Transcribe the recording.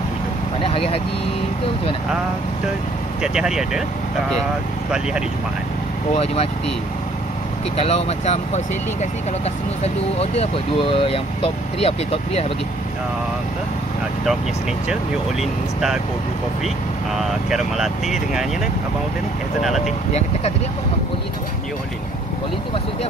Mana hari-hari ke macam mana? Kita tiap-tiap hari ada, kecuali hari Jumaat. Oh, hari Jumaat cuti. Okey, kalau macam hot selling kat sini, kalau customer selalu order apa? Dua yang top 3, okey, top 3 lah bagi. Kita orang punya signature New Orleans style cold brew coffee, caramel latte dengan ni lah abang order ni, hazelnut latte. Yang cakap tadi apa? Orleans apa? New Orleans. Orleans tu maksud dia?